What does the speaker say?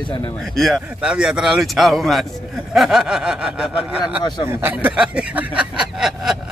Di sana, Mas. Iya, tapi ya terlalu jauh, Mas. Ada parkiran kosong.